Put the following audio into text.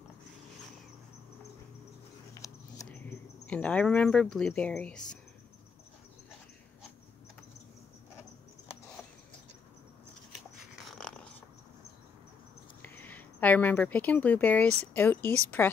And I remember blueberries. I remember picking blueberries out East Preston.